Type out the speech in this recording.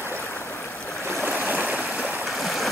(no speech)